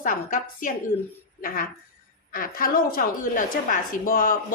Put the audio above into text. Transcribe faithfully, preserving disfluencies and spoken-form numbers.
ซ้ำกับเซียนอื่นนะคะ อ่าถ้าลงช่องอื่นแล้วฉบาสิบ่